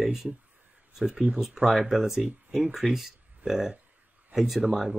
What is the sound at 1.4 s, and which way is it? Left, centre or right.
Speech, centre.